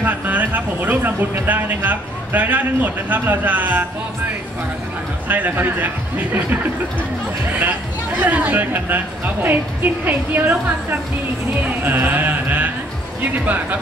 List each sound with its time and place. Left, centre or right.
0.0 s speech: right
5.3 s speech: right
8.2 s speech: right